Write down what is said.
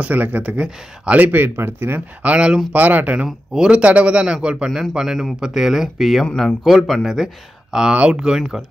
இலக்கத்துக்கு அழைப்பை ஏற்படுத்தினேன். ஆனாலும் பாராட்டணும், ஒரு தடவை தான் நான் கால் பண்ணேன். 12:37 PM நான் கால் பண்ணது அவுட் கோயிங் கால்.